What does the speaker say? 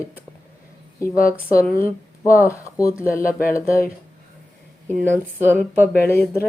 ಇವಾಗ ಸ್ವಲ್ಪ ಕೂದಲೆಲ್ಲ ಬೆಳೆದ, ಇನ್ನೊಂದು ಸ್ವಲ್ಪ ಬೆಳೆಯಿದ್ರೆ.